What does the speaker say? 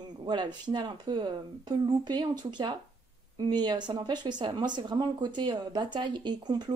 Donc voilà, le final un peu loupé en tout cas. Mais ça n'empêche que ça, moi c'est vraiment le côté bataille et complot.